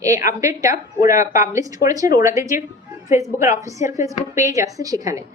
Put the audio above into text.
এই আপডেটটা ওরা পাবলিশ করেছে ওরাদের যে ফেসবুকের official Facebook page আছে সেখানে।